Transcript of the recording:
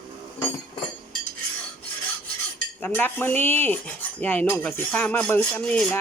สำหรับมื้อนี้ยายน้องก็สิพามาเบิ่งซ้ำนี่ละ